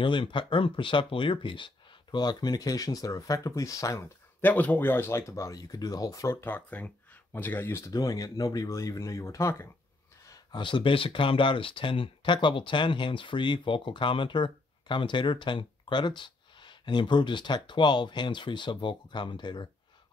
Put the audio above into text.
Nearly imperceptible earpiece to allow communications that are effectively silent. That was what we always liked about it. You could do the whole throat talk thing. Once you got used to doing it, nobody really even knew you were talking. So the basic ComDot is 10, tech level 10, hands-free vocal commentator, 10 credits. And the improved is tech 12, hands-free subvocal commentator,